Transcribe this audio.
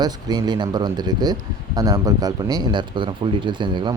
ஸ்க்ரீன்லேயும் number வந்துருக்கு. அந்த நம்பருக்கு கால் பண்ணி இந்த இடத்த பற்றின ஃபுல் டீட்டெயில்ஸ் தெரிஞ்சுக்கலாம்.